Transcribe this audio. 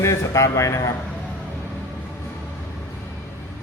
ได้สตาร์ทไว้นะครับ